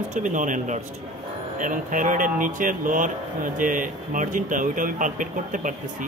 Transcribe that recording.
To be non enlarged এবং থাইরয়েডের নিচের লোয়ার যে মার্জিনটা ওইটা আমি পালপেট করতে পারতেছি।